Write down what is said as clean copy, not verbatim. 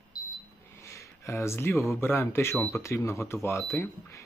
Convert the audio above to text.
Зліва вибираємо те, що вам потрібно готувати.